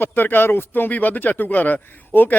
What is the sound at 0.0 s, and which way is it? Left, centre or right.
Speech, left.